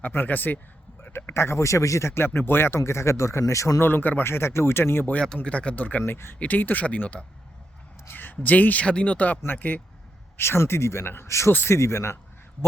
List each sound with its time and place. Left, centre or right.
0.0 s speech: left
1.0 s speech: left
3.8 s speech: left
4.2 s speech: left
5.2 s speech: centre
6.0 s speech: left
6.4 s speech: left
8.1 s speech: left
10.3 s speech: left
11.3 s speech: left